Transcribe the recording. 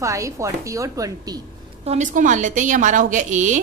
5, 40 और 20। तो हम इसको मान लेते हैं ये हमारा हो गया ए।